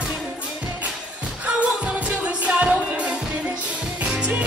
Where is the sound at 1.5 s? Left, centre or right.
Right.